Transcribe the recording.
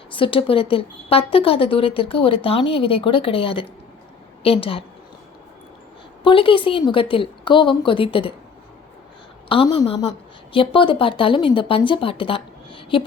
சுற்றுப்புறத்தில் 10 காத தூரத்திற்கு ஒரு தானிய விதை கூட கிடையாது என்றார். புலிகேசியின் முகத்தில் கோபம் கொதித்தது. ஆமாம் ஆமாம், எப்போது பார்த்தாலும் இந்த பஞ்ச பாட்டுதான்.